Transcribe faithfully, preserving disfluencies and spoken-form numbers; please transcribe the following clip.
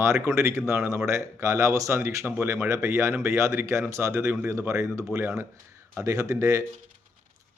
മാറിക്കൊണ്ടിരിക്കുന്നതാണ്. നമ്മുടെ കാലാവസ്ഥാ നിരീക്ഷണം പോലെ മഴ പെയ്യാനും പെയ്യാതിരിക്കാനും സാധ്യതയുണ്ട് എന്ന് പറയുന്നത് പോലെയാണ് അദ്ദേഹത്തിന്റെ.